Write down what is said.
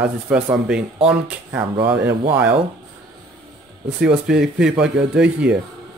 As his first time being on camera in a while. Let's see what PewDiePie gonna do here.